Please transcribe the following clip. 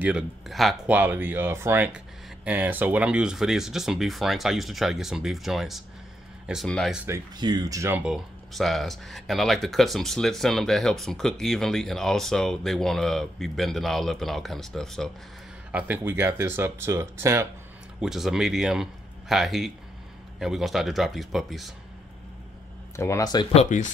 Get a high quality frank. And so what I'm using for these is just some beef franks. I used to try to get some beef joints and some nice, they huge jumbo size. And I like to cut some slits in them that helps them cook evenly, and also they want to be bending all up and all kind of stuff. So I think we got this up to temp, which is a medium high heat, and we're going to start to drop these puppies. And when I say puppies,